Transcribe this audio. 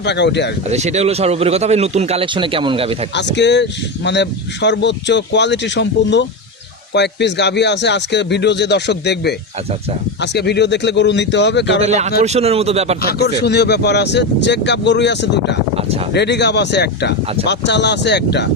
টাকা উঠে আসবে। আচ্ছা, সেটা হলো সর্বোপরি কথা। ভাই, নতুন কালেকশনে কেমন গাভি থাকছে? আজকে মানে সর্বোচ্চ কোয়ালিটি সম্পূর্ণ কয়েক পিস গাভী আছে। আজকে ভিডিও যে দর্শক দেখবে, আচ্ছা আচ্ছা, আজকে ভিডিও দেখলে গরু নিতে হবে, কারণ টোটালি আকর্ষণের মতো ব্যাপার থাকছে। আকর্ষণীয় ব্যাপার আছে। চেক গাব গরুই আছে দুটা, আচ্ছা, রেডি গাব আছে একটা, আচ্ছা। বাচ্চালা আছে একটা।